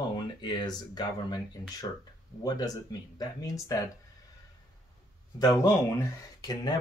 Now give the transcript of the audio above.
Loan is government insured. What does it mean? That means that the loan can never